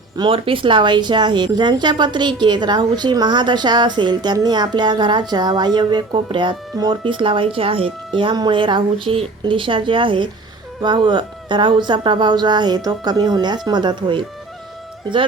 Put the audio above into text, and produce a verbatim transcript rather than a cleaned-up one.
मोरपीस लावायचे आहे. ज्यांच्या पत्रिकेत राहूची महादशा असेल त्यांनी आपल्या घराच्या वायव्य कोपऱ्यात मोरपीस लावायचे आहेत. यामुळे राहूची दिशा जी आहे, वाहू राहूचा प्रभाव जो आहे तो कमी होण्यास मदत होईल. जर